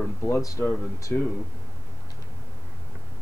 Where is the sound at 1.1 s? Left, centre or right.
Left.